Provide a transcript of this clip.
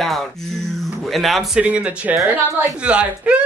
Down. And now I'm sitting in the chair. And I'm like,